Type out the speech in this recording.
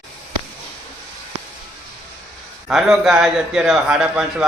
હાલો ગાય, અત્યારે 5:30.